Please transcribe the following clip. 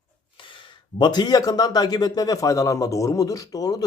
Batıyı yakından takip etme ve faydalanma doğru mudur? Doğrudur.